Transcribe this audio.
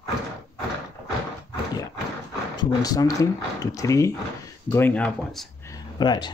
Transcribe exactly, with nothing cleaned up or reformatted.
Yeah, two point something to three, going upwards. Right.